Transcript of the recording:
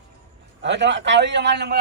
હવે તમારે કાવી અમારા નંબર.